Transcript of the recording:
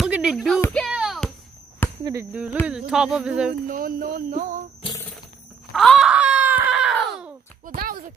Look at the dude. Skills. Look at the dude. Look at the top of his head. No, no, no. Oh! Well, that was a